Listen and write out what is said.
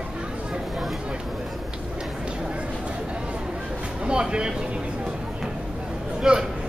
Come on, James. Let's do it.